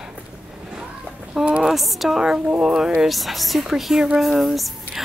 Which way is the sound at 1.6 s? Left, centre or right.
Centre.